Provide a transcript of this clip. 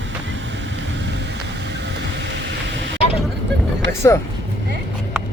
দেখছো?